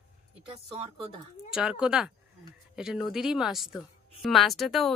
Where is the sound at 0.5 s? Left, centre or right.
Centre.